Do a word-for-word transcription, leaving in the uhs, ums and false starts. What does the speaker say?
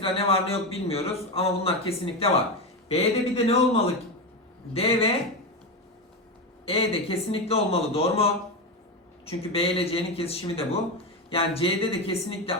Ne var ne yok bilmiyoruz ama bunlar kesinlikle var. B'de bir de ne olmalı? D ve E de kesinlikle olmalı, doğru mu? Çünkü B ile C'nin kesişimi de bu. Yani C'de de kesinlikle.